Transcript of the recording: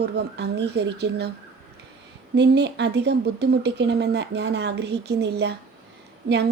അംഗീകരിക്കുന്നു. നിന്നെ അധികം ബുദ്ധിമുട്ടിക്കണമെന്ന് ഞാൻ ആഗ്രഹിക്കുന്നില്ല.